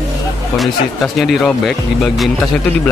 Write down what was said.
Kondisi tasnya dirobek, di bagian tasnya itu di